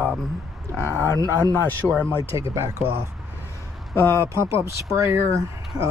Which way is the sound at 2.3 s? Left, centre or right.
Right.